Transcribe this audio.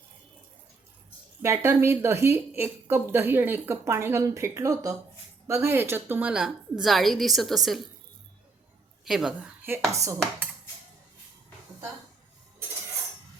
Batter मी दही, 1 cup दही आणि 1 कप पाणी घालून फेटलं होतं. बघा, याच्यात तुम्हाला जाळी दिसत असेल. हे बघा, हे असं होतं. आता.